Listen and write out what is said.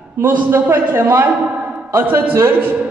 Mustafa Kemal Atatürk.